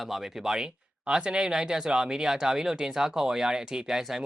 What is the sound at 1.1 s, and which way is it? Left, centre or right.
Speech, right.